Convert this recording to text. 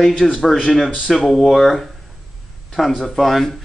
Ages version of Civil War. Tons of fun.